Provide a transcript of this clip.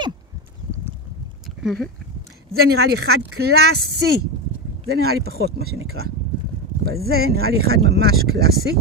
זה נראה לי אחד קלאסי. זה נראה לי פחות, מה שנקרא. אבל זה נראה לי אחד ממש קלאסי.